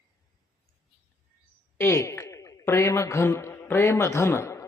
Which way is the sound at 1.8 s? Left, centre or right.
Left.